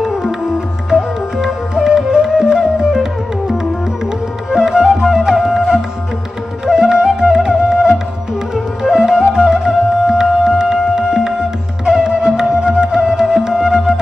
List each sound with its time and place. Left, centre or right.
0.9 s music: centre